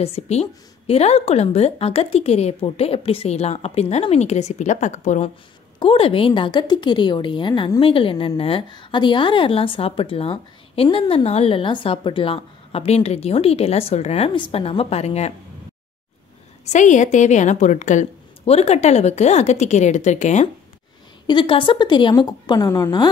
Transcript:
Recipe இறால் குழம்பு அகத்திக்கீரையை போட்டு எப்படி செய்யலாம் அப்படின்னு தான் நம்ம இன்றைக்கி ரெசிபியில் பார்க்க போகிறோம். கூடவே இந்த அகத்திக்கீரையோடைய நன்மைகள் என்னென்ன, அது யார் யாரெல்லாம் சாப்பிடலாம், எந்தெந்த நாள்லலாம் சாப்பிடலாம் அப்படின்றதையும் டீட்டெயிலாக சொல்கிறேன், மிஸ் பண்ணாமல் பாருங்கள். செய்ய தேவையான பொருட்கள்: ஒரு கட்டளவுக்கு அகத்திக்கீரை எடுத்திருக்கேன். இது கசப்பு தெரியாமல் குக் பண்ணணும்னா